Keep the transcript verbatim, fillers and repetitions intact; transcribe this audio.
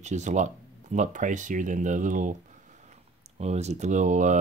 Which is a lot, a lot pricier than the little, what was it, the little uh,